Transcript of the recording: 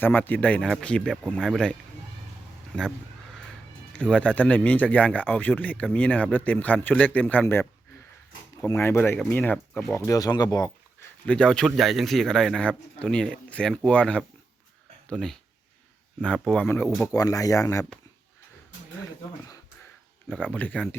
สามารถติดได้นะครับคีบแบบความหมายไม่ได้ นะครับ หรือว่าถ้าท่านได้มีจากยางก็เอาชุดเล็กก็มีนะครับหรือเต็มคันชุดเล็กเต็มคันแบบ ความหงายบ่ได้ก็มีนะครับกระบอกเดียวสองกระบอก หรือจะเอาชุดใหญ่จังซี่ก็ได้นะครับ ตัวนี้แสนกว่านะครับ ตัวนี้ นะครับเพราะว่ามันก็อุปกรณ์หลายอย่างนะครับ แล้วก็บริการ